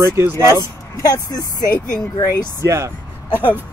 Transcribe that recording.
Brick is love. That's the saving grace. Yeah. Of.